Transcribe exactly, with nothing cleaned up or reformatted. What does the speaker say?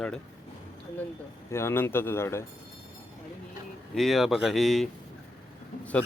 झाड आहे. अनंत. हे अनंताचं झाड आहे. आणि ही ही बघा, ही.